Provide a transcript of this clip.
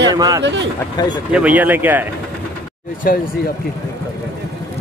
ये माल 28 ये भैया लेके आए। इच्छा जैसी आपकी।